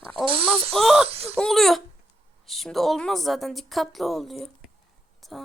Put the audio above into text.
Ha, olmaz. Aa, ne oluyor? Şimdi olmaz zaten. Dikkatli ol diyor. Tamam.